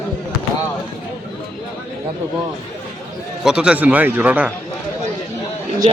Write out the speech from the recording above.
কত চাইছেন ভাই জোড়াটা?